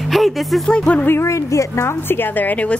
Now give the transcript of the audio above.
Hey, this is like when we were in Vietnam together and it was